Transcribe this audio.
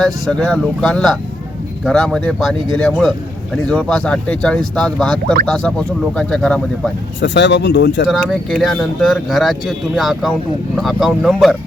सगळ्या लोकांना घरामध्ये पाणी गेल्यामुळं आणि जवळपास 48 तास 72 तासापासून लोकांच्या घरामध्ये पाणी. सर, साहेब, आपण दोन चार पंचनामे केल्यानंतर घराचे तुम्ही अकाउंट नंबर.